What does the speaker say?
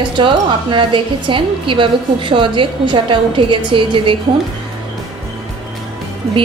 পেঁয়াজটাও আপনারা দেখেছেন কিভাবে খুব সহজে খোসাটা উঠে গেছে, এই যে দেখুন।